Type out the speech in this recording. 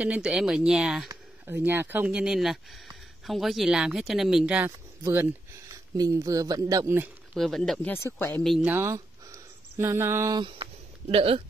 Cho nên tụi em ở nhà không, cho nên là không có gì làm hết, cho nên mình ra vườn, mình vừa vận động này, vừa vận động cho sức khỏe mình nó đỡ.